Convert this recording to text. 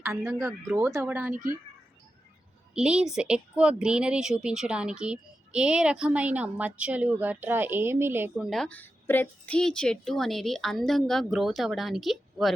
అందంగా గ్రోత్ అవ్వడానికి, లీవ్స్ ఎక్కువ గ్రీనరీ చూపించడానికి, ఏ రకమైన మచ్చలు గట్రా ఏమీ లేకుండా ప్రతి చెట్టు అనేది అందంగా గ్రోత్ అవ్వడానికి.